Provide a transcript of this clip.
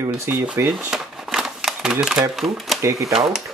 You will see a page. You just have to take it out.